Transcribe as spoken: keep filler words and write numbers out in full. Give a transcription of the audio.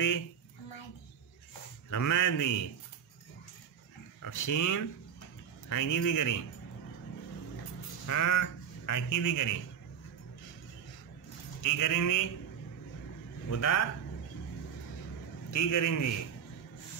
रमे दी। अफशीन हाई की दी करी? हाँ, हाई की दी करी? की करेंदी? ٻڌا کی ڪريندي؟